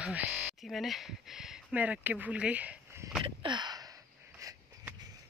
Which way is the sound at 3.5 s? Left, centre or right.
Right.